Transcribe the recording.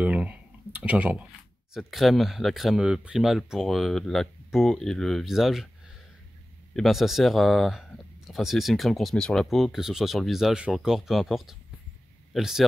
gingembre. Cette crème, la crème Primale pour la peau et le visage, et ben ça sert à... Enfin, c'est une crème qu'on se met sur la peau, que ce soit sur le visage, sur le corps, peu importe. Elle sert